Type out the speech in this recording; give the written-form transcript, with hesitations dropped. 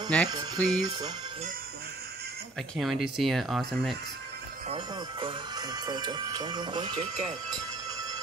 Next, please. I can't wait to see an awesome mix. What you get?